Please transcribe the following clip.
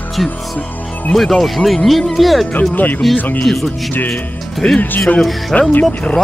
Птицы. Мы должны немедленно их изучить. Ты совершенно прав.